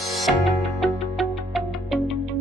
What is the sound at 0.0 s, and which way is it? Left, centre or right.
Music, centre.